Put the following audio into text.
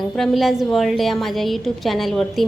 Pramila's world या माझ्या YouTube चॅनलवरती.